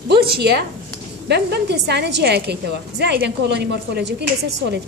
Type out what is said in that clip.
بۆ چییە؟ بەم test انە جیاکەیتەوە. زائیدەن colony morphology ەکەی لەسەر solid.